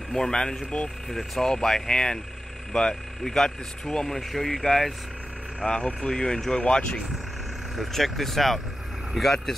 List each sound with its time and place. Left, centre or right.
0.1 s speech: centre
5.6 s speech: centre
7.7 s speech: centre